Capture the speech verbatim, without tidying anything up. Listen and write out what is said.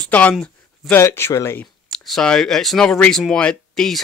Done virtually. So it's another reason why these